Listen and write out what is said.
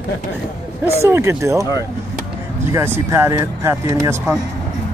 It's still a good deal. All right. Did you guys see Pat the NES Punk?